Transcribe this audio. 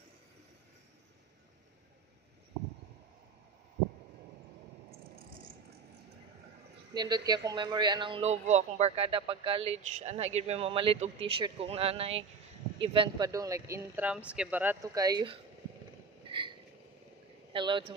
Nindot kay akong memory anang Novo, akong barkada pag college. Ana gyud may mamalit og t-shirt kung nanay event pa dong, like intrams kay barato kayo. Hello to